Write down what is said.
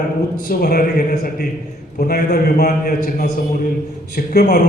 उच्च भरारी घेण्यासाठी पुन्हा एकदा विमान या चिन्हासमोरील शिक्के मारून.